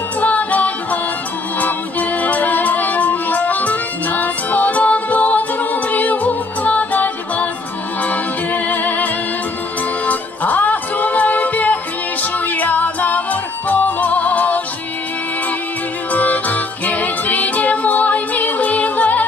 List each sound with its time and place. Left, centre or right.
0.2 s music: left
16.1 s music: left